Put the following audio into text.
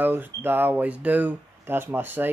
That I always do. That's my save.